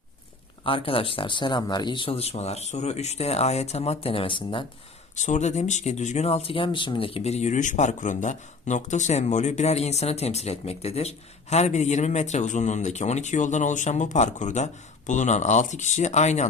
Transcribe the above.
Arkadaşlar selamlar, iyi çalışmalar. Soru 3D AYT mat denemesinden. Soruda demiş ki düzgün altıgen biçimindeki bir yürüyüş parkurunda nokta sembolü birer insanı temsil etmektedir. Her biri 20 metre uzunluğundaki 12 yoldan oluşan bu parkurda bulunan 6 kişi aynı